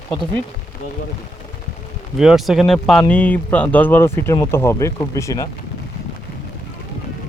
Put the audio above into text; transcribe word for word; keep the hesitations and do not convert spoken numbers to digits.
কত fit? Viewers, এখানে পানি দশ বারো ফিটের মতো হবে, খুব বেশি না।